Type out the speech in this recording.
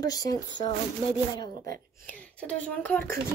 So maybe like a little bit. So there's one called Cookie.